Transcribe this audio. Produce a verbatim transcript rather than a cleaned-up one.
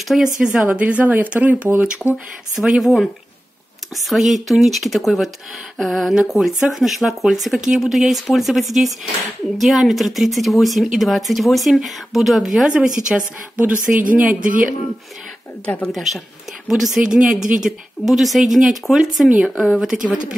Что я связала? Довязала я вторую полочку своего, своей тунички такой вот э, на кольцах. Нашла кольца, какие буду я использовать здесь. Диаметр тридцать восемь и двадцать восемь. Буду обвязывать сейчас, буду соединять две... Да, Богдаша. Буду соединять две, буду соединять кольцами э, вот эти вот.